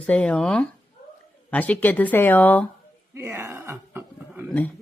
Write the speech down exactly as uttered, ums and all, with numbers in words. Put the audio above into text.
드세요. 맛있게 드세요. 야. 네.